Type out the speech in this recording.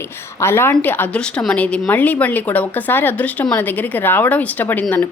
అలాంటి అదృష్టం అనేది మళ్ళీ మళ్ళీ కూడా ఒక్కసారి అదృష్టం మన దగ్గరికి రావడం ఇష్టపడింది.